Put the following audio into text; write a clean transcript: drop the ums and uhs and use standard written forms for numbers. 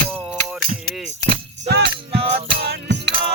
করে। ধন্য ধন্য।